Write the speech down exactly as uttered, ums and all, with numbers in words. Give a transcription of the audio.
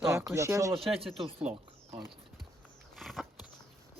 Так, якщо лошиці, то в слок. Кажуть.